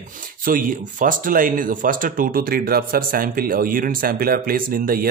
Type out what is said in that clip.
So first line is first 2 to 3 drops are sample, urine sample are placed in the